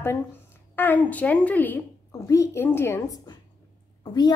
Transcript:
And generally, we Indians, we